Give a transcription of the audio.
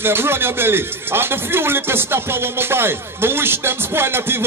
Them run your belly. And the few little stopper when I buy, I wish them spoil not even.